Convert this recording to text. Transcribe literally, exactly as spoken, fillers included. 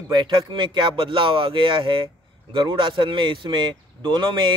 बैठक में क्या बदलाव आ गया है गरुड़ासन में, इसमें दोनों में।